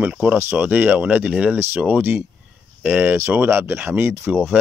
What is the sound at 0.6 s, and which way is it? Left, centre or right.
Speech, right.